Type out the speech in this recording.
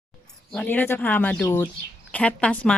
วันนี้เราจะพามาดูแคคตัสไม